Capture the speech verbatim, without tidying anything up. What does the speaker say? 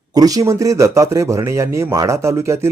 कृषी मंत्री दत्तात्रय भरणे यांनी माढा तालुक्यातील.